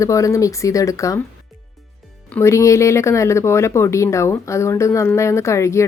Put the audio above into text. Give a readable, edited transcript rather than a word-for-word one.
ഇതുപോലെ ഒന്ന് മിക്സ് ചെയ്തെടുക്കാം. മുരിങ്ങയിലയിലൊക്കെ നല്ലതുപോലെ പൊടി ഉണ്ടാവും, അതുകൊണ്ട് നന്നായി ഒന്ന് കഴുകി.